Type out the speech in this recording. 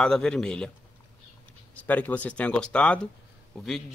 Vermelha. Espero que vocês tenham gostado. O vídeo.